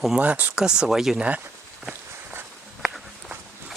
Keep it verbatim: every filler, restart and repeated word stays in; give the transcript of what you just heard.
ผมว่าก็สวยอยู่นะ